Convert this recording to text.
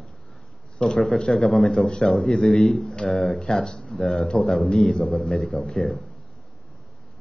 So prefecture government official easily catch the total needs of medical care.